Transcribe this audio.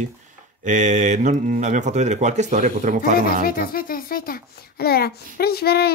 Non abbiamo fatto vedere qualche storia, potremmo fare un'altra. Aspetta, aspetta, aspetta. Allora, parteciperà.